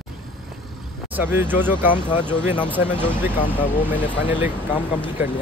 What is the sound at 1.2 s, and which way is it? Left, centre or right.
Speech, centre.